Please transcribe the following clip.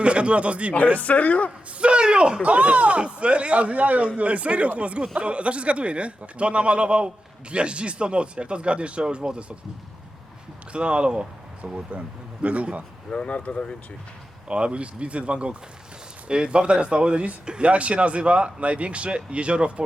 Zgadura to z nim, nie? Ale serio? Serio! Serio? A z jajo z nią. Ej, serio, kurwa, zgód. To zawsze zgaduję, nie? Kto namalował Gwiaździstą noc? Jak to zgadnie, jeszcze już wodę stąd. Kto namalował? To był ten. Bez ucha. Leonardo da Vinci. O, albo Vincent van Gogh. Dwa pytania zostały, Denis. Jak się nazywa największe jezioro w Polsce?